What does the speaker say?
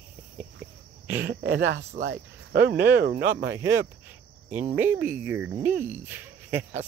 And I was like, oh no, not my hip. And maybe your knee. I